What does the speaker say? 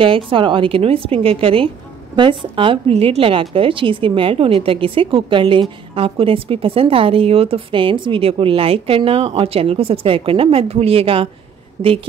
Flex और oregano sprinkle करें। बस अब लिड लगाकर चीज़ के मेल्ट होने तक इसे कुक कर लें। आपको रेसिपी पसंद आ रही हो तो फ्रेंड्स वीडियो को लाइक करना और चैनल को सब्सक्राइब करना मत भूलिएगा। देखिए।